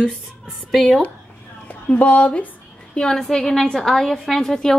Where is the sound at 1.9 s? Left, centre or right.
Centre.